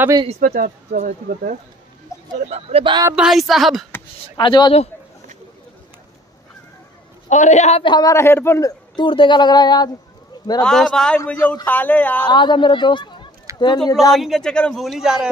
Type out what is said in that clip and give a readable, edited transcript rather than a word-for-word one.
अभी इस पर चार्ज करते हैं। अरे बाप रे बाप भाई साहब, आ जाओ आ जाओ। और यहाँ पे हमारा हेडफोन तोड़ देगा लग रहा है आज मेरा दोस्त। भाई मुझे उठा ले यार। आ जा मेरे दोस्त, तू तो ब्लॉगिंग के चक्कर में भूल ही जा रहा है।